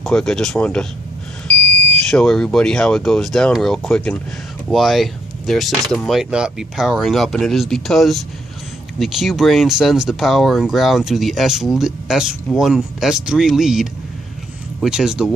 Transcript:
Quick, I just wanted to show everybody how it goes down real quick and why their system might not be powering up, and it is because the QBrain sends the power and ground through the S3 lead, which has the